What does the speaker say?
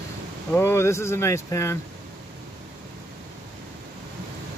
Oh, this is a nice pan.